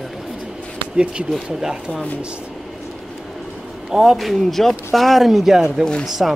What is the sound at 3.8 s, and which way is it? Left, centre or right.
Speech, centre.